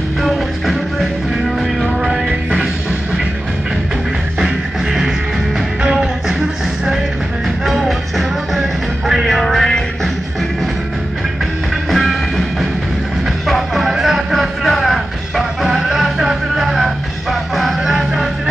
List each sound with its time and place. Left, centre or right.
0.2 s music: centre
5.8 s music: centre
7.6 s music: centre
11.9 s music: centre
13.5 s music: centre
14.6 s music: centre